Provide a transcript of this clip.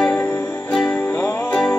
(no speech)